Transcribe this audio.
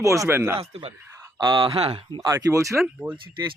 বসবেন না। আসতে পারে। হ্যাঁ, আর কি বলছিলেন? বলছি টেস্ট।